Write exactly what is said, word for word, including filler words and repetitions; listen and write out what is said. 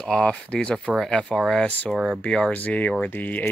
Off. These are for a F R S or a B R Z or the